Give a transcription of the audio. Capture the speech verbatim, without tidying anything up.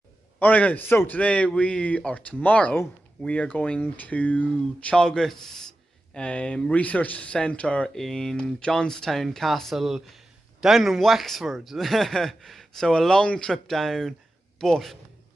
Alright guys, so today we, or tomorrow, we are going to Teagasc um, Research Centre in Johnstown Castle, down in Wexford. So a long trip down, but